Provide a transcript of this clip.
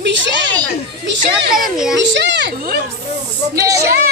Michelle! Michelle! Michelle! Michelle!